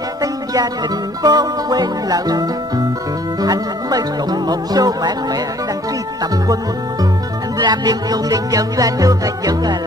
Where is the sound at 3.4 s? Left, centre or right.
Right.